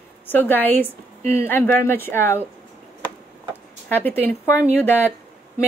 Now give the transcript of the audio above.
So guys, I'm very much happy to inform you that